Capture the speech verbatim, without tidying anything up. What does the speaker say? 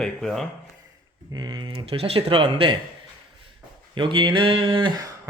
있고요. 음, 저희 샤시에 들어갔는데 여기는.